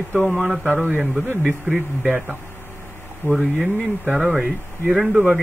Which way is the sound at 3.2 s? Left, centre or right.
Right.